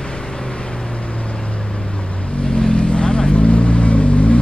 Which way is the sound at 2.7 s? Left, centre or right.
Left.